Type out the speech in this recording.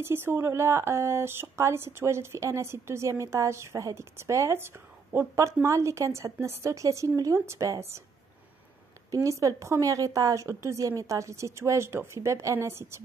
تيسولوا على الشقة اللي تتواجد في اناسي deuxième étage، فهذيك تباعت، وال appartement اللي كانت عندنا 36 مليون تباعت. بالنسبة لل premier étage وال deuxième étage اللي تيتواجدوا في باب اناسي.